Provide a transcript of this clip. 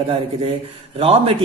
தான் இருக்குது. ரா.